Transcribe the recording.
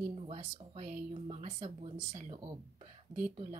Wash o kaya yung mga sabon sa loob. Dito lang.